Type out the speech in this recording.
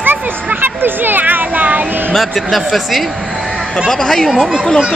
بس بحبش العلالي. ما بتتنفسي؟ طب بابا هيهم هم كلهم.